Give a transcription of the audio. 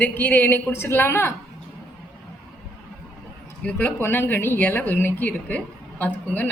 இந்த கீரை எண்ணெய் குடிச்சிடலாமா? இதுக்குள்ளே பொன்னாங்கண்ணி இலை இன்னைக்கு இருக்குது, பார்த்துக்கோங்க.